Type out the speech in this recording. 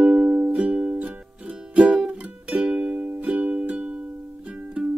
(no speech)